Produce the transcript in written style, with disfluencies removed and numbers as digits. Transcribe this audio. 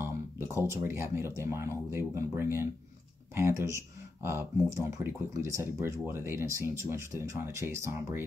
The Colts already have made up their mind on who they were going to bring in. Panthers moved on pretty quickly to Teddy Bridgewater. They didn't seem too interested in trying to chase Tom Brady.